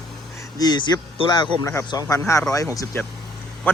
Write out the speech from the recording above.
20 ตุลาคมนะครับ 2567